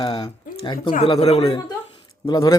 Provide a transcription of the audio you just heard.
একদম দোলা ধরে বলে, দোলা ধরে।